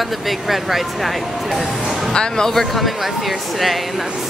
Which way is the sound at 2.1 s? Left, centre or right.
Left.